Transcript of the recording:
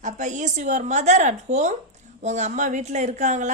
அப்போ is your mother at home? உங்கள் அம்மா வீட்டில் இருக்காங்களா?